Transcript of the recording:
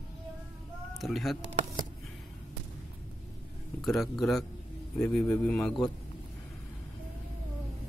Terlihat gerak-gerak baby-baby maggot.